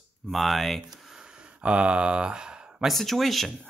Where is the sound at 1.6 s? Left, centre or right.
Right.